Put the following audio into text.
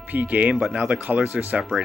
game, but now the colors are separated.